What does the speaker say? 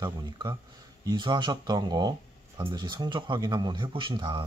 보니까 이수하셨던 거 반드시 성적 확인 한번 해보신 다음.